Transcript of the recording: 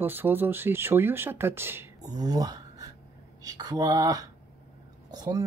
と想像し、所有者たち。うわ、引くわ。こん